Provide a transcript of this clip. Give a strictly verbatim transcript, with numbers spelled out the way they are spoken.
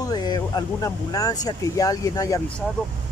De alguna ambulancia que ya alguien haya avisado.